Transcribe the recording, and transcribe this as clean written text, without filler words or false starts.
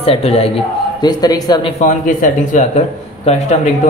Set हो जाएगी। तो इस तरीके से अपने फ़ोन की सेटिंग्स में आकर कस्टम रिंगटोन।